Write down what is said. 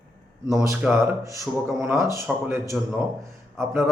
নমস্কার, শুভকামনা সকলের জন্য। আপনারা।